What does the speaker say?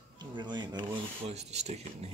There really ain't no other place to stick it in.